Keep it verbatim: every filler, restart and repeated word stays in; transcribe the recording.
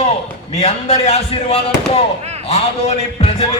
మీ అందరి ఆశీర్వాదంతో ఆదోని ప్రజలు.